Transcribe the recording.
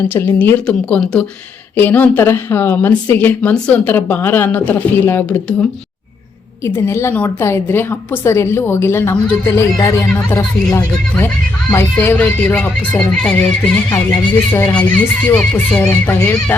ಅಂಚಲ್ಲಿ ನೀರು ತುಂಬ್ಕೊಂತು. ಏನೋ ಒಂಥರ ಮನಸ್ಸಿಗೆ ಮನಸ್ಸು ಒಂಥರ ಭಾರ ಅನ್ನೋ ಥರ ಫೀಲ್ ಆಗ್ಬಿಡ್ತು. ಇದನ್ನೆಲ್ಲ ನೋಡ್ತಾ ಇದ್ದರೆ ಅಪ್ಪು ಸರ್ ಎಲ್ಲೂ ಹೋಗಿಲ್ಲ, ನಮ್ಮ ಜೊತೆಲೇ ಇದ್ದಾರೆ ಅನ್ನೋ ಥರ ಫೀಲ್ ಆಗುತ್ತೆ. My favourite hero Appu sir ಅಂತ ಹೇಳ್ತೀನಿ. I love you sir, I miss you Appu sir ಅಂತ ಹೇಳ್ತಾ.